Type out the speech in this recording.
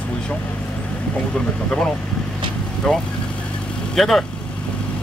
Disposition, on vous donne maintenant. C'est bon, non? C'est bon? Directeur.